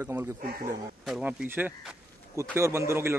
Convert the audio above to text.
कमल के फूल खिले हुए हैं और वहाँ पीछे कुत्ते और बंदरों की लड़ाई।